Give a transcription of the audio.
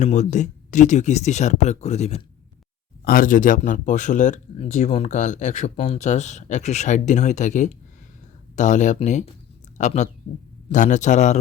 মধ্যে তৃতীয় কিস্তি সার প্রয়োগ করে দিবেন। আর যদি আপনার ফসলের জীবনকাল 150-160 দিন হয়ে থাকে, তাহলে আপনি আপনার ধানের চারা।